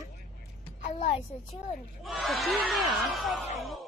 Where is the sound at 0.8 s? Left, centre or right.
Left.